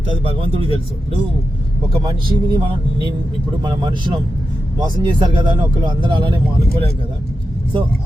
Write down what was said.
అది భగవంతుడికి తెలుసు. ఇప్పుడు ఒక మనిషిని నేను ఇప్పుడు మన మనుషులం మోసం చేశారు కదా అని ఒకరు అందరూ అలానే అనుకోలేం కదా. సో.